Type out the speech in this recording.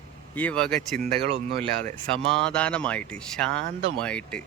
ഈ വക ചിന്തകളൊന്നുമില്ലാതെ സമാധാനമായിട്ട് ശാന്തമായിട്ട്.